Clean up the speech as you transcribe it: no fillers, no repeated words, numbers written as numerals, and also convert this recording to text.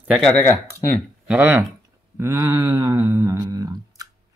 Teka, teka. Makan.